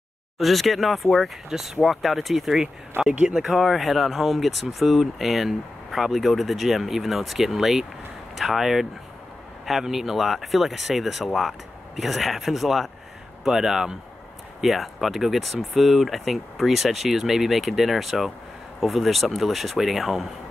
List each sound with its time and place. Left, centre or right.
0.4 s speech: centre
2.9 s speech: right
3.3 s speech: centre